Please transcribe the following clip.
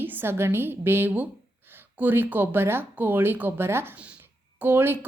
ಸಗಣಿ, ಬೇವು, ಕುರಿ ಗೊಬ್ಬರ, ಕೋಳಿ ಗೊಬ್ಬರ, ಕೋಳಿ.